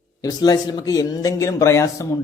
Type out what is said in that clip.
നബി സല്ലല്ലാഹു അലൈഹി വസല്ലമക്ക് എന്തെങ്കിലും പ്രയാസമുണ്ട്.